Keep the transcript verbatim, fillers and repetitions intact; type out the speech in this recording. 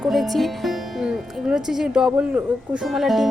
করেছি। এগুলো হচ্ছে যে ডবল কুসুমালা ডিম।